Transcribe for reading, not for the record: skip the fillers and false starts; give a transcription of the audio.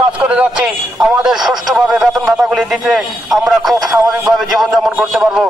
কাজ করে যাচ্ছি, আমাদের সুষ্ঠুভাবে বেতন ভাতাগুলি দিতে আমরা খুব স্বাভাবিকভাবে জীবনযাপন করতে পারবো।